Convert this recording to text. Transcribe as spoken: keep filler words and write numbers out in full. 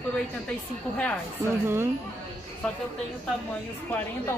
Por oitenta e cinco reais. Uhum. Só que eu tenho tamanhos quarenta.